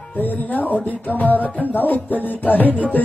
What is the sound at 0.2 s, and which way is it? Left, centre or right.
Music, left.